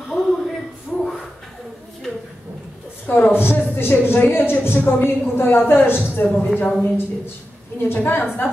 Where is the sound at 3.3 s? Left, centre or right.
Left.